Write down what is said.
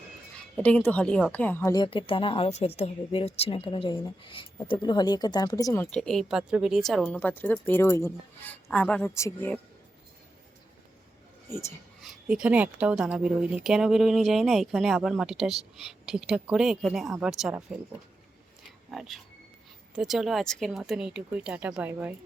এটা কিন্তু হলিহক, হ্যাঁ হলিহকের দানা আরও ফেলতে হবে, বেরোচ্ছে না কেন জানি না। এতগুলো হলিহকের দানা ফেলেছি, মাত্র এই পাত্র বেরিয়েছে, আর অন্য পাত্র তো বেরোয়নি। আবার হচ্ছে গিয়ে এই যে এখানে একটাও দানা বেরোয়নি, কেন বেরোয়নি জানি না। এখানে আবার মাটিটা ঠিকঠাক করে এখানে আবার চারা ফেলবো। আর তো চলো আজকের মতন এইটুকুই, tata, bye bye.